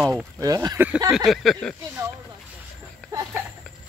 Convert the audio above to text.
Ja? Genau, sagt er.